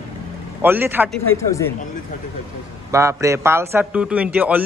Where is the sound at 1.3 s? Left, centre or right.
Centre.